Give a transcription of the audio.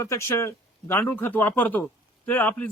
प्रत्यक्ष गांडूळ खत वापरतो ते आपली.